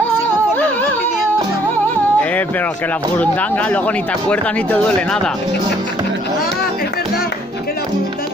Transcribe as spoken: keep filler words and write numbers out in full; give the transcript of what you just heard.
Así conforme nos van pidiendo, vamos. Eh, pero que la burundanga luego ni te acuerdas ni te duele nada. Ah, es verdad que la burundanga.